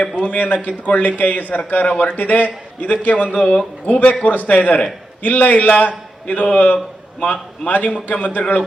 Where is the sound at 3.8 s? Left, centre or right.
Left.